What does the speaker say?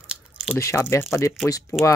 Vou deixar aberto para depois pôr